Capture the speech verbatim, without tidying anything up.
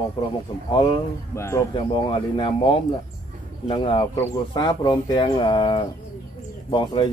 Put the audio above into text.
បងប្រុសមុខសំអុលព្រមទាំងបងអាលីណាមុំនិងក្រុមគ្រួសារព្រមទាំងបងស្រី។